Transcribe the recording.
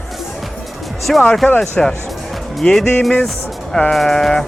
Şimdi arkadaşlar, yediğimiz